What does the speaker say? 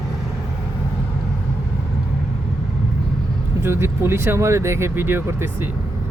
যদি পুলিশ আমারে দেখে ভিডিও করতেছি।